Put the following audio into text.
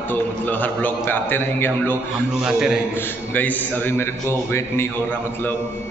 तो मतलब हर ब्लॉग पे आते रहेंगे हम लोग। हम लोग आते रहेंगे। गाइस अभी मेरे को वेट नहीं हो रहा, मतलब।